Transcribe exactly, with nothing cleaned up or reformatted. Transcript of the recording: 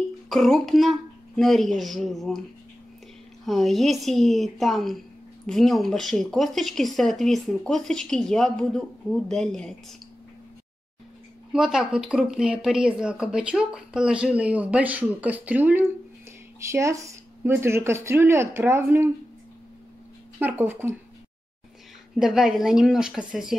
Крупно нарежу его. Если там в нем большие косточки, соответственно, косточки я буду удалять. Вот так вот крупно я порезала кабачок, положила ее в большую кастрюлю. Сейчас в эту же кастрюлю отправлю морковку. Добавила немножко совсем.